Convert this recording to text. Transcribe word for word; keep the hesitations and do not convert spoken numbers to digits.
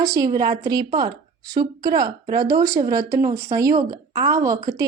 મહાશિવરાત્રિ પર શુક્ર પ્રદોષ વ્રતનો સંયોગ આ વખતે.